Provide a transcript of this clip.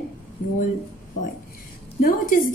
Null oil. Now it is.